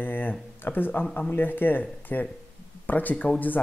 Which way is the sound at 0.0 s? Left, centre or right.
Left.